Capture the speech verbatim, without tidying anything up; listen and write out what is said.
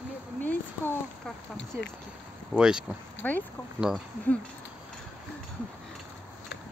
Мейсько, как там, сельский? Вейсько. Вейсько? Да.